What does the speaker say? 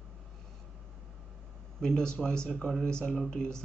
Windows Voice Recorder is allowed to use.